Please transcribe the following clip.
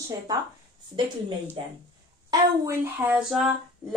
أنشطة في داك الميدان. أول حاجة.